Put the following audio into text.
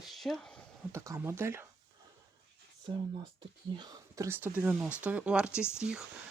Ще така модель. Це у нас такі 390 вартість їх.